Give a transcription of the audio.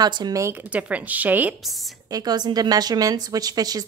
How to make different shapes. It goes into measurements, which fishes.